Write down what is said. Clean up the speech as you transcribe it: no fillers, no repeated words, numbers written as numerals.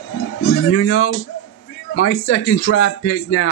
You know, my second draft pick now.